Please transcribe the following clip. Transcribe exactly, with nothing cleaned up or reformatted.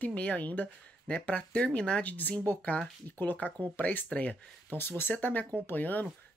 e meio ainda, né, para terminar de desembocar e colocar como pré-estreia. Então, se você tá me acompanhando,